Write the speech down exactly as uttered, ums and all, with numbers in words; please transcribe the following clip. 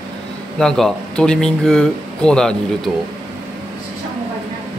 なんかトリミングコーナーにいると。